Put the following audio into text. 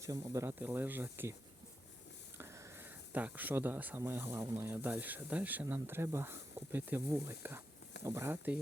Обирати лежаки. Так, що да, саме головне далі? Далі нам треба купити вулика. Обрати.